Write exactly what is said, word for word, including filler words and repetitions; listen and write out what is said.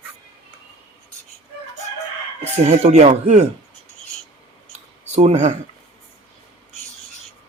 สิให้ตัวเดียวคือ ศูนย์ห้า